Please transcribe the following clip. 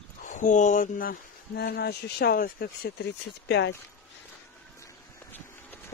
Холодно. Наверное, ощущалось, как все 35.